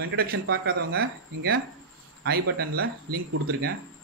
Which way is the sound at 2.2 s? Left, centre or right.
Right.